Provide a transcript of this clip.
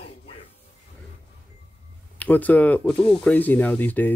What's a little crazy now these days.